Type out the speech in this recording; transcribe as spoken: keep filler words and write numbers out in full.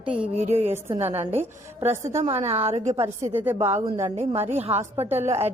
ఈ వీడియో చేస్తున్నానండి. ప్రస్తుతం ఆయన ఆరోగ్య పరిస్థితి అయితే బాగుందండి. మరి హాస్పిటల్లో.